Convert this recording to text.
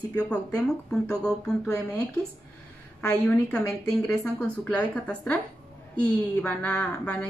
municipiocuauhtemoc.gob.mx. Ahí únicamente ingresan con su clave catastral y van a